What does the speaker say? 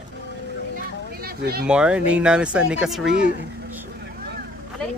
Good morning namin sa Nicas.